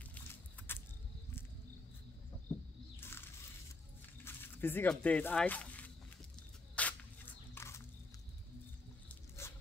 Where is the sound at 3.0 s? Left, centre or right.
Centre.